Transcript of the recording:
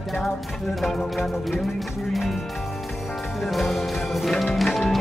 Doubt, 'cause I don't got no feelings for you. 'Cause I don't got no feelings for you.